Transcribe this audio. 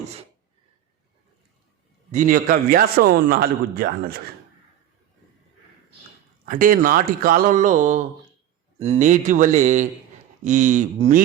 దీని యొక్క వ్యాసం 4 జానలు. అంటే నాటి కాలంలో నేటి వలె ఈ.